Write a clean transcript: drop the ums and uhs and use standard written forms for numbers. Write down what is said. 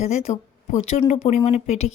তো প্রচণ্ড পরিমাণে পেটে।